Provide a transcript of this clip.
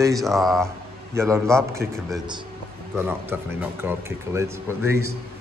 These are yellow lab cichlid. They're not, definitely not called cichlid, but these